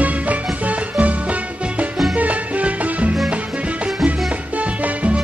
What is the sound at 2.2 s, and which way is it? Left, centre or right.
Music, right.